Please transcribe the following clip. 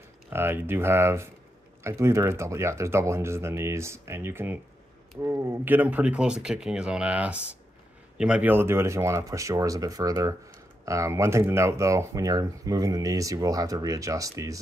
You do have, I believe there is double, yeah, there's double hinges in the knees, and you can get him pretty close to kicking his own ass. You might be able to do it if you want to push yours a bit further. One thing to note though, when you're moving the knees, you will have to readjust these.